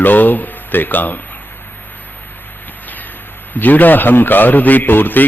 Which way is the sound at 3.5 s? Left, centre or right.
Left.